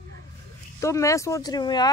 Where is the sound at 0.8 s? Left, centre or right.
Centre.